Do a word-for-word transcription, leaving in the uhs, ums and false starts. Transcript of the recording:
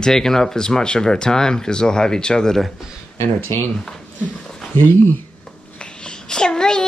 Taking up as much of our time because they'll have each other to entertain. Hey.